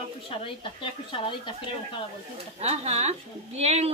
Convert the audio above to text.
Dos cucharaditas, tres cucharaditas creo en cada bolsita. Ajá, bien.